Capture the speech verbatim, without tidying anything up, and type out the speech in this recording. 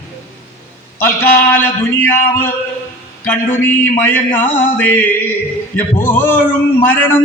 തൽക്കാല ദുനിയാവ് കണ്ടു നീ മയങ്ങാതെ എപ്പോഴും മരണം.